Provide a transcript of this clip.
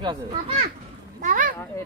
पापा।